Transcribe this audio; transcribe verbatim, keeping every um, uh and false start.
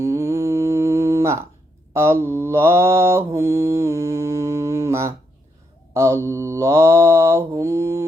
আল্লাহুম্মা আল্লাহুম্মা।